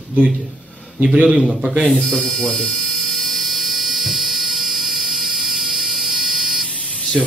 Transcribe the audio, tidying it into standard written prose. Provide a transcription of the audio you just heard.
Дуйте. Непрерывно, пока я не скажу хватит. Все.